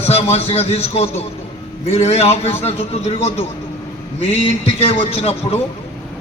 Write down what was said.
ఆషామాషిగా తీసుకోవద్దు. మీరు ఏ ఆఫీసుల చుట్టూ తిరగొద్దు. మీ ఇంటికే వచ్చినప్పుడు.